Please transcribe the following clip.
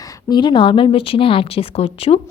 మీరు normal మిర్చిని add చేసుకోవచ్చు.